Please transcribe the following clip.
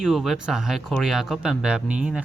อยู่เว็บไซต์ Hi Korea ก็เป็นแบบนี้นะ